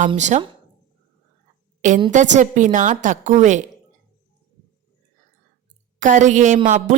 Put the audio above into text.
అంశం ఎంత చెప్పినా తక్కువే. కరిగే మబ్బు.